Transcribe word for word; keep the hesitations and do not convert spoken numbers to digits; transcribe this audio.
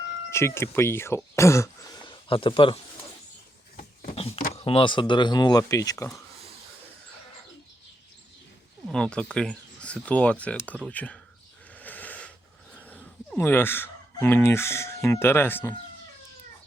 Чики поїхав. А тепер у нас одригнула печка. Ось така ситуація, короче. Ну я ж, мені ж інтересно.